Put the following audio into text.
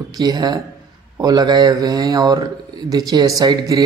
की है वो लगाए हुए हैं। और देखिए साइड ग्रिल।